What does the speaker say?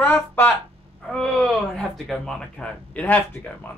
But oh, I'd have to go Monaco. You'd have to go Monaco.